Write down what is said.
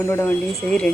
வண்டியும் சரி.